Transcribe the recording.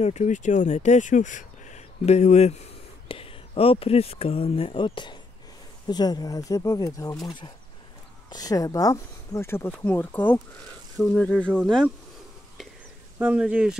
Oczywiście one też już były opryskane od zarazy, bo wiadomo, że trzeba, zwłaszcza pod chmurką są narażone. Mam nadzieję, że